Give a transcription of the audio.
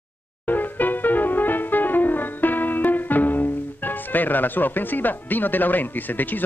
Sferra la sua offensiva Dino De Laurentiis, deciso.